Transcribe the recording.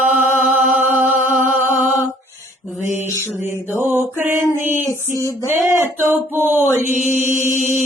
Вийшли до криниці, де тополі.